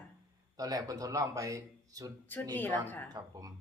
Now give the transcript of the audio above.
ตอนแรกเพิ่นทดลองไปชุด ชุดนี้ ก่อน ล่ะค่ะ ครับผม